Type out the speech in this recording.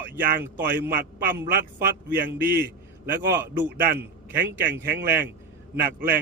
ยางต่อยหมัดปั้มรัดฟัดเหวี่ยงดี แล้วก็ดุดัน แข็งแกร่งแข็งแรง หนักแรง